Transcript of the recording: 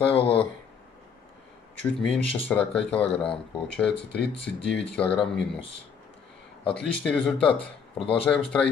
Составила чуть меньше 40 килограмм. Получается 39 килограмм минус. Отличный результат. Продолжаем строительство.